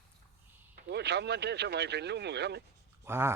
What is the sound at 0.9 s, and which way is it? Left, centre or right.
Speech, right.